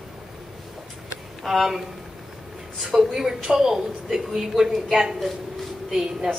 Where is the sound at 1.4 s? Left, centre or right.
Centre.